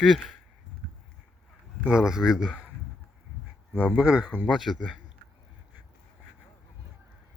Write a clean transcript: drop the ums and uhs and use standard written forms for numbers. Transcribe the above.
Зараз вийду на берег, вон, бачите.